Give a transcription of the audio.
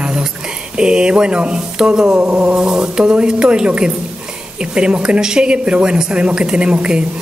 Bueno, todo esto es lo que esperemos que nos llegue, pero bueno, sabemos que tenemos que